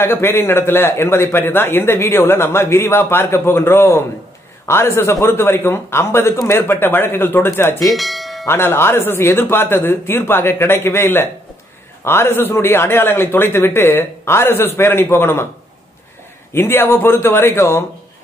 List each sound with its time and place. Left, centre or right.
0.0 s a man's voice: left
7.9 s bell: centre
8.5 s a man's voice: left
16.5 s a man's voice: left